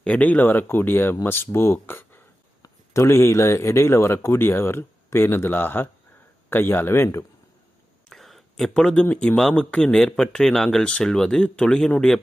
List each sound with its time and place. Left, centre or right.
0.0 s a man's voice: left
2.6 s a man's voice: left
8.1 s a sound: centre
9.1 s speech: centre